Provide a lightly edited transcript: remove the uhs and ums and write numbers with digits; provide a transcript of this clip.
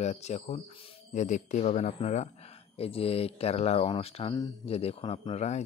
যাচ্ছি এখন, যে দেখতেই পাবেন আপনারা এই যে কেরালার অনুষ্ঠান, যে দেখুন আপনারা।